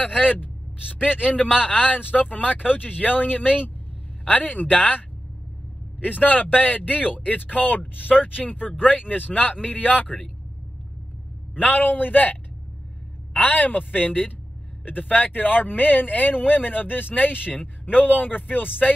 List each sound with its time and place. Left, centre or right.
0.2 s speech: left
0.7 s a man's voice: right
1.0 s speech: left
6.0 s speech: left
11.5 s speech: left